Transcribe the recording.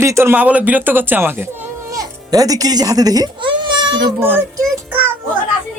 তোর মা বলে বিরক্ত করছে আমাকে। এই তুই কি হাতে দেখি। বল।